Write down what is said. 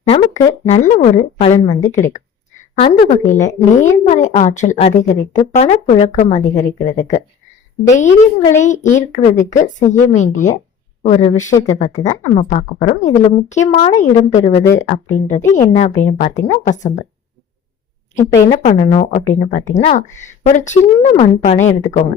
நமக்கு நல்ல ஒரு பலன் வந்து கிடைக்கும். அந்த வகையில நேர்மறை ஆற்றல் அதிகரித்து பணப்புழக்கம் அதிகரிக்கிறதுக்கு, தைரியங்களை ஈர்க்கிறதுக்கு செய்ய வேண்டிய ஒரு விஷயத்தை பத்தி தான் நம்ம பார்க்க போறோம். இதுல முக்கியமான இடம் பெறுவது அப்படின்றது என்ன அப்படின்னு பார்த்தீங்கன்னா வசம்பு. இப்ப என்ன பண்ணணும் அப்படின்னு பார்த்தீங்கன்னா, ஒரு சின்ன மண்பானை எடுத்துக்கோங்க.